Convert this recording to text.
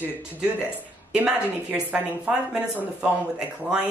To do this. Imagine if you're spending 5 minutes on the phone with a client.